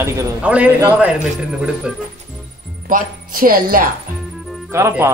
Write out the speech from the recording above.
അവളേത് കളറായിരുന്നു ഇട്ടിരുന്നത് ഉടുപ്പ്? പച്ചയല്ല. കറുപ്പാ.